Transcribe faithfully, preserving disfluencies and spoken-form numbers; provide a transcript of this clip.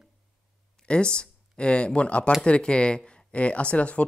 es, eh, bueno, aparte de que eh, hace las fotos